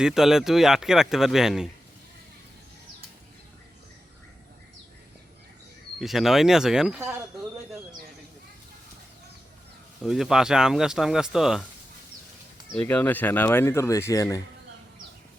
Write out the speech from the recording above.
তাহলে তুই আটকে রাখতে পারবি হ্যাঁ। কি সেনাবাহিনী আছে কেন? ওই যে পাশে আম গাছ টাম গাছ তো, এই কারণে সেনাবাহিনী তোর বেশি এনে।